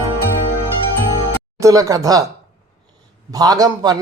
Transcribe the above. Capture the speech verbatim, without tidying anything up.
కథ భాగం.